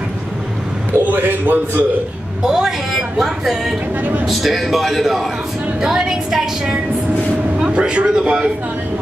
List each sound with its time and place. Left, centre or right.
1.0 s a man's voice: right
2.4 s a woman's voice: centre
2.9 s speech: centre
3.9 s a man's voice: right
4.3 s a man's voice: centre
5.8 s a woman's voice: centre